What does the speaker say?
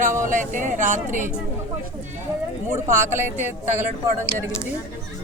గ్రామంలో అయితే రాత్రి 3 పాకలైతే తగలడిపోవడం జరిగింది.